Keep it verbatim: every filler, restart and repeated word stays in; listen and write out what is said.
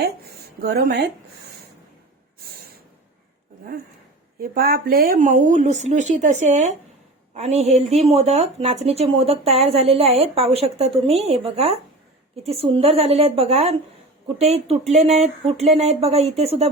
गरम आहेत बघा. हे पहा, आपले मऊ लुसलुशीत असे आणि हेल्दी मोदक, नाचणीचे मोदक तयार झालेले आहेत. पाहू शकता तुम्ही. हे बघा, किती सुंदर झालेले आहेत बघा. कुठेही तुटले नाहीत, फुटले नाहीत. बघा, इथे सुद्धा.